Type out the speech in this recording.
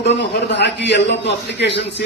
ಹರಿದು ಹಾಕಿ ಎಲ್ಲದನ್ನು ಅಪ್ಲಿಕೇಶನ್.